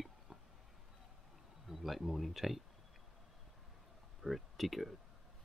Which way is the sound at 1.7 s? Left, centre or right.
Centre.